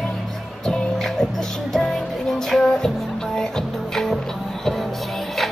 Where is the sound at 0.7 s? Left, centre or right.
Centre.